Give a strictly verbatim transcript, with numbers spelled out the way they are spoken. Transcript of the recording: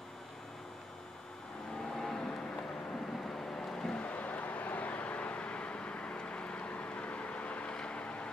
(no speech)